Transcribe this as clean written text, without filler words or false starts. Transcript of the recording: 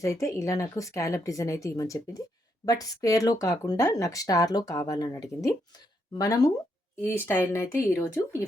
అయితే ఇలా నాకు స్కాలప్ డిజైన్ అయితే ఇవ్వమని చెప్పింది. బట్ స్క్వేర్లో కాకుండా నాకు స్టార్లో కావాలని అడిగింది. మనము ఈ స్టైల్ని అయితే ఈరోజు ఈ